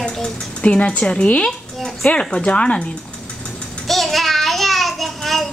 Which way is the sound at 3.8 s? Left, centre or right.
Centre.